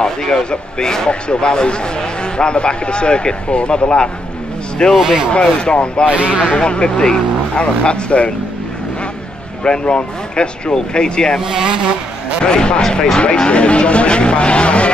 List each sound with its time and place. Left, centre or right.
0.0 s a man's voice: centre
4.9 s speech: centre
5.4 s a man's voice: left
9.6 s a man's voice: left
11.4 s speech: centre
12.4 s a man's voice: left
13.2 s a man's voice: left